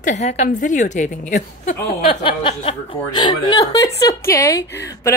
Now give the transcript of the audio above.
What the heck? I'm videotaping you. Oh, I thought I was just recording. Whatever. No, it's okay. But